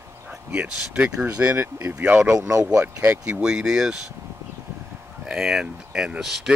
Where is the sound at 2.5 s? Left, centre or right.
Right.